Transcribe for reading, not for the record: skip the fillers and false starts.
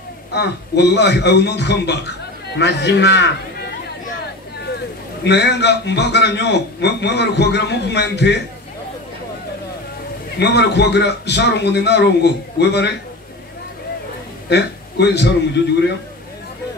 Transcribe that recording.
Ah, wallahi I will not come back. Mazima. Naye nga mbagala nnyo, mwebale kuwagira movement, mwebale kuwagira Salongo ne Nalongo, webale. We Salongo George William.